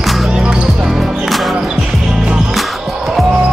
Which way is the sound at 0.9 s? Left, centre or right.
Centre.